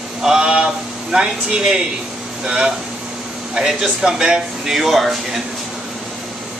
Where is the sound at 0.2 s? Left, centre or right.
Centre.